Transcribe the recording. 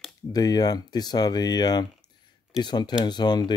This one turns on